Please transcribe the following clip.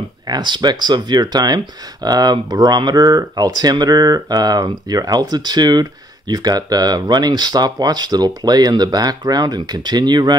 aspects of your time. Barometer, altimeter, your altitude. You've got a running stopwatch that'll play in the background and continue running.